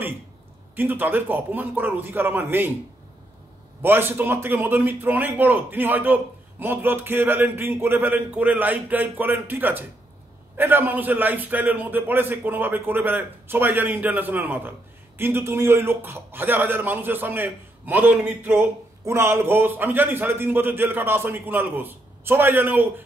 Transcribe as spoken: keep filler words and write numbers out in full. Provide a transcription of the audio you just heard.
কিন্তু তাদেরকে অপমান করার অধিকার আমার নেই। বয়সে তোমার থেকে মদন মিত্র অনেক বড়, তিনি হয়তো মদরত খেয়ে ফেলেন, ড্রিঙ্ক করে ফেলেন, করে লাইফ টাইপ করেন, ঠিক আছে, এটা মানুষের লাইফস্টাইলের মধ্যে পড়ে, সে কোনোভাবে করে ফেলে, সবাই জানে ইন্টারন্যাশনাল মাতাল। কিন্তু তুমি ওই লোক হাজার হাজার মানুষের সামনে মদন মিত্র, কুণাল ঘোষ, আমি জানি সাড়ে তিন বছর জেল খাটা আসামি কুণাল ঘোষ, সবাই জানে ও।